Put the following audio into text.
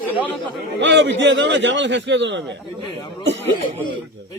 দিয়ে দাও না, জামাল শেষ করে দাও না।